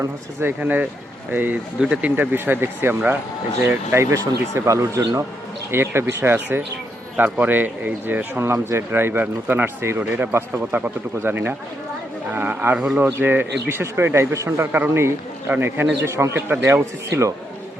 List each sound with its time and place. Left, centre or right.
0.4 s speech: right
1.8 s speech: centre; by 5.0 s right
5.7 s speech: right
10.0 s speech: right
12.7 s speech: centre
13.1 s speech: right
16.0 s a man's voice: right